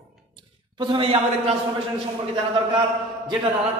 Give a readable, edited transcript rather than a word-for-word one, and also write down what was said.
প্রথমেই আমাদের ট্রান্সফরমেশন সম্পর্কে জানা দরকার, যেটা নানা।